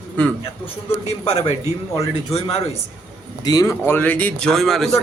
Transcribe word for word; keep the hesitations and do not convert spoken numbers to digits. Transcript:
হুম। এত সুন্দর ডিম পারে ভাই, ডিম অলরেডি জয়মা রইছে। ডিম অলরেডি জয়মা রয়েছে।